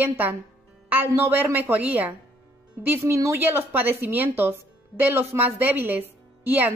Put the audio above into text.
Al no ver mejoría, disminuye los padecimientos de los más débiles y